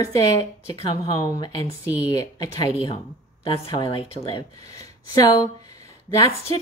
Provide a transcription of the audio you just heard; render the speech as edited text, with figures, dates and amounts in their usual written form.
Worth it to come home and see a tidy home. That's how I like to live. So that's today.